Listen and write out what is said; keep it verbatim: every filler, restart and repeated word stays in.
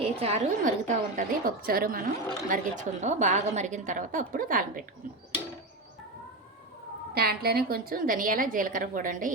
ఈ చారు మరుగుతూ ఉంటుంది. పప్పుచారు మనం మరిగించుకుందాం. బాగా మరిగిన తర్వాత అప్పుడు తాలింపు పెట్టుకుందాం. దాంట్లోనే కొంచెం ధనియాల జీలకర్ర పొడి అండి.